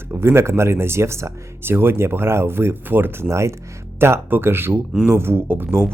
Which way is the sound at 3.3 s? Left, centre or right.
Right.